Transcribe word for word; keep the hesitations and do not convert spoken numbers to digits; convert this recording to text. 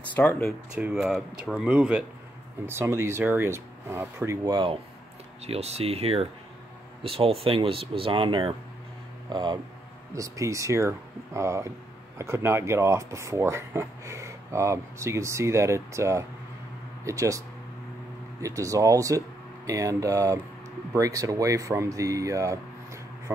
It's starting to, to, uh, to remove it in some of these areas uh, pretty well. So you'll see here, this whole thing was, was on there. Uh, this piece here, uh, I could not get off before. um, so you can see that it, uh, it just it dissolves it and uh, breaks it away from the uh, from.